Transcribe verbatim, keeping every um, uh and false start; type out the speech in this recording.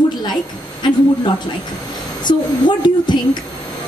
Would like and who would not like. So what do you think?